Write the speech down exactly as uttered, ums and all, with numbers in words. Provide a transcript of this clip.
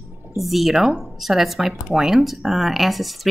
zero. So that's my point. Uh, S is three.